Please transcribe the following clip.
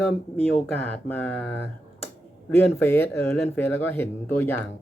ก็มีโอกาสมา เลื่อนเฟซเลื่อนเฟซแล้วก็เห็นตัวอย่าง